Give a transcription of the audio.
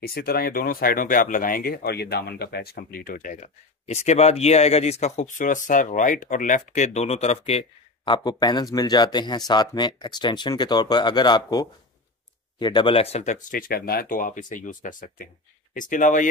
इसी तरह ये दोनों साइडों पे आप लगाएंगे और ये दामन का पैच कंप्लीट हो जाएगा। इसके बाद ये आएगा जी इसका खूबसूरत सा राइट और लेफ्ट के दोनों तरफ के आपको पैनल्स मिल जाते हैं। साथ में एक्सटेंशन के तौर पर अगर आपको ये XXL तक स्टिच करना है तो आप इसे यूज़ कर सकते हैं। इसके अलावा ये।